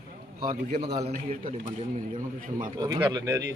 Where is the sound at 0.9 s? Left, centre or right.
Right.